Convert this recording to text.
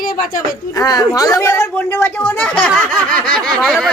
বাঁচাবে তুই। হ্যাঁ, ভালো করে বোনকে বাঁচাবো না। ভালো।